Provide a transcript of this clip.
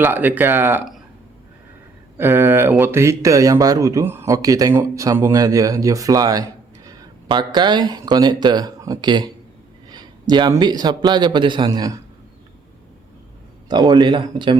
Plug dekat water heater yang baru tu. Okey, tengok sambungan dia. Dia fly. Pakai connector. Okey. Dia ambil supply daripada sana. Tak boleh lah macam.